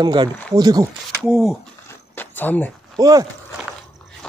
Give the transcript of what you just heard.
गाड़ी, वो देखो, वो सामने, ओए।